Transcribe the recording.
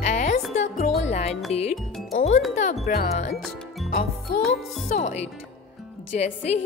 As the crow landed on the branch, a fox saw it. जैसे